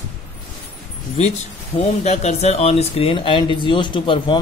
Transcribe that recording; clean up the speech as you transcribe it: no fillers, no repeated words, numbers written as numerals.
Which whom the cursor on screen and is used to perform.